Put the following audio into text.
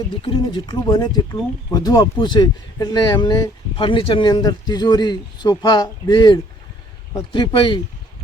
દીકરીને જેટલું બને તેટલું વધુ આપવું છે, એટલે એમને ફર્નિચરની અંદર તિજોરી, સોફા, બેડ, ત્રિપઈ.